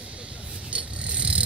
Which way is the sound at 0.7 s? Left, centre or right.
Right.